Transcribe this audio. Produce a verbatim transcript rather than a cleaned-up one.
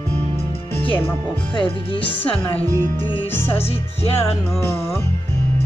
Και μ' αποφεύγεις σαν αλήτη, σαν ζητιάνο.